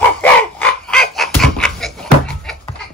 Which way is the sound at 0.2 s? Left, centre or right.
Centre.